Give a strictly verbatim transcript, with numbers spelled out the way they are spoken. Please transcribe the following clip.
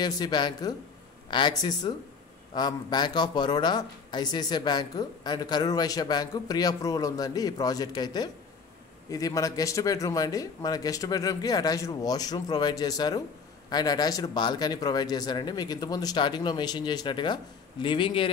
F C bank, Axis, Bank of Baroda, I C I C I bank and Karur Vysya bank pre approval ఉందండి ఈ ప్రాజెక్ట్కి అయితే. ఇది మన guest bedroom అండి. మన గెస్ట్ బెడ్రూమ్కి attached washroom provide చేశారు and attached balcony provide చేశారండి. మీకు ఇంతకుముందు స్టార్టింగ్లో మెన్షన్ చేసినట్టుగా లివింగ్ ఏరియా.